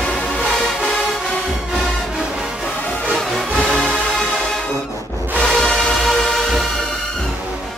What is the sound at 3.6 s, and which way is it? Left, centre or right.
Music, left.